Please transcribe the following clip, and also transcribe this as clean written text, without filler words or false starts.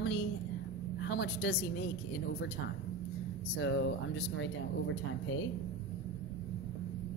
How much does he make in overtime? So I'm just going to write down overtime pay.